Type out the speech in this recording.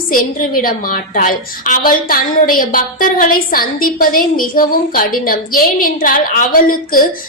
சென்றுவிட மாட்டாள். அவள் தன்னுடைய பக்தர்களை சந்திப்பதே மிகவும் கடினம். ஏனென்றால் அவளுக்கு